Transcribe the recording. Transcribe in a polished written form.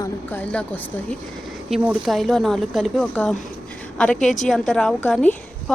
4 కాయలు దాకా వస్తాయి. ఈ 3 కాయలు ఆ 4 కలిపి ఒక అర కేజీ అంత రావు, కానీ.